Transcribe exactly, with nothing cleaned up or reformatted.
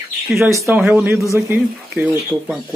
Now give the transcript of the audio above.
Que já estão reunidos aqui, porque eu tô com a